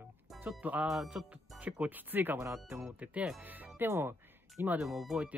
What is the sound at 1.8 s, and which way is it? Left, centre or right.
Speech, right.